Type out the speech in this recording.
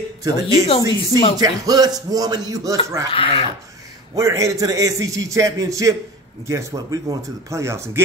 To the SEC Championship. Hush, woman, you hush right now. We're headed to the SEC Championship. And guess what? We're going to the playoffs. And